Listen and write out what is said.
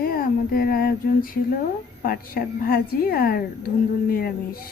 আমাদের আয়োজন ছিল পাট শাক ভাজি আর ধুন্দুল নিরামিষ।